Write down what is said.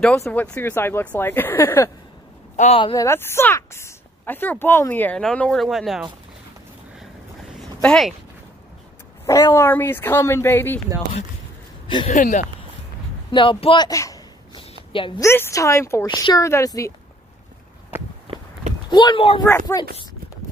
Dose of what suicide looks like. Oh man, that sucks! I threw a ball in the air and I don't know where it went now. But hey, FailArmy's coming, baby. No. No. No, but yeah, this time for sure that is the one more reference.